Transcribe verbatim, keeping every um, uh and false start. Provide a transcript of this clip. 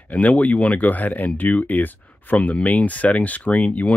And then what you wanna go ahead and do is from the main settings screen, you wanna